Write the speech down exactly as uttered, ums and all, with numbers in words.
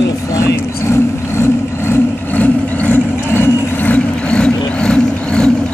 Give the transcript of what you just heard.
Little flames.